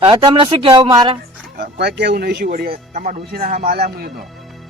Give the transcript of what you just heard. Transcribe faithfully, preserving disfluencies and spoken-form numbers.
હવે તમને શું કહેવું મારે? કોઈ કેવું નહીં, શું વળી તમારા ડોશીના હામ આલ્યા મુએ તો.